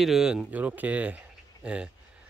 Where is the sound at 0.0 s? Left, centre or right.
Centre.